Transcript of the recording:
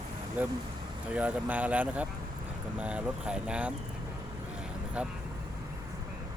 เริ่มทยอยกันมาแล้วนะครับ ก็มารถขายน้ำ นะครับ